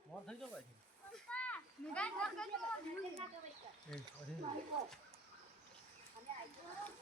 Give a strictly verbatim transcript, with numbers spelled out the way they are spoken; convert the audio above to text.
મોર થઈ જાવ ભાઈ. એ, અરે.